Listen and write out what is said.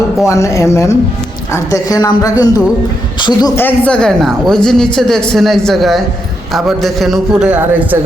1 mm। আর দেখেন আমরা কিন্তু শুধু এক জায়গায় না, ওই যে নিচে দেখছেন এক জায়গায়, আবার দেখেন উপরে আরেক জায়গায়।